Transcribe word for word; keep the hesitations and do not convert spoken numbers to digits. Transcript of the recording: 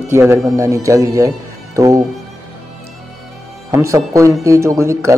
अगर बंदा नीचे गिर जाए तो हम सबको इनकी जो भी कला।